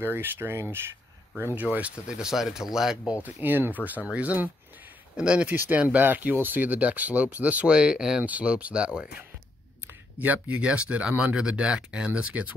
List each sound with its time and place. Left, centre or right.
0.0 s speech: right
1.6 s speech: right
2.0 s speech: centre
3.1 s speech: right
5.5 s speech: right
5.8 s speech: right
8.2 s speech: right
10.1 s speech: right